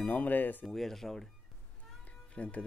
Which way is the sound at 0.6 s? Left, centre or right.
Centre.